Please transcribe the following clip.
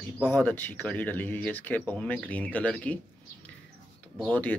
बहुत अच्छी कड़ी डली हुई है इसके पाँव में ग्रीन कलर की, तो बहुत ही।